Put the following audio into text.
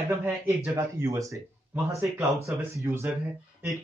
Diagram है, एक जगह थी यूएसए, वहां से cloud service user है, एक।